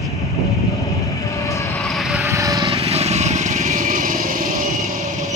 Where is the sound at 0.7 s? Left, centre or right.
Centre.